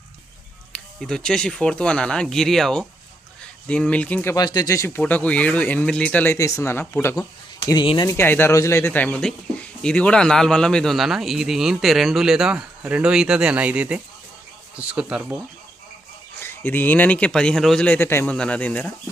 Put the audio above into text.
ఇది వచ్చేసి fourth one అన్న, గిరి ఆవు. దీని మిల్కింగ్ కెపాసిటీ వచ్చేసి పూటకు 7-8 లీటర్లు అయితే ఇస్తుందన్న పూటకు. ఇది ఈనానికి 5-6 రోజులు అయితే టైం ఉంది. ఇది కూడా 4 వందల మీద ఉందన్న. ఇది ఈంతే రెండు లేదా రెండో ఈతదే అన్న. ఇదైతే చూసుకో తర్బో. ఇది ఈనానికి 15 రోజులు అయితే టైం ఉందన్న దీని దగ్గర.